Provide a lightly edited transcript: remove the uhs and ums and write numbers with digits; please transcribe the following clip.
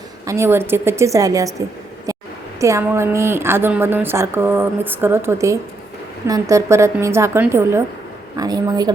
आणि वरचे कच्चेच राहिले असते. त्यामुळे मी अधूनमधून सारखं मिक्स करत होते. नंतर परत मी झाकण ठेवलं आणि मग इकडं.